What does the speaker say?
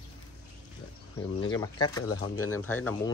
Những cái mặt cắt đây là hầu như anh em thấy là muốn.